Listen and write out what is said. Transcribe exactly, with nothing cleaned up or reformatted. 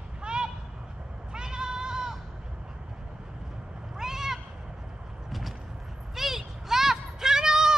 Cut. Tunnel. Ramp. Feet. Left. Tunnel.